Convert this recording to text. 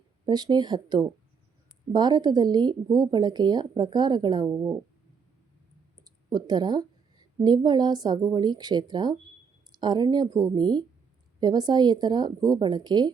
ಪ್ರಶ್ನೆ 10: ಭಾರತದಲ್ಲಿ ಭೂ ಬಳಕೆಯ ಪ್ರಕಾರಗಳಾವುವು? ಉತ್ತರ: ನಿವ್ವಳ ಸಾಗುವಳಿ ಕ್ಷೇತ್ರ, ಅರಣ್ಯ ಭೂಮಿ, ವ್ಯವಸಾಯೇತರ ಭೂ ಬಳಕೆ.